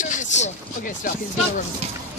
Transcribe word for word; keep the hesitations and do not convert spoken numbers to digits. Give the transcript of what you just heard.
There's a squirrel. Okay, stop. He's gonna run.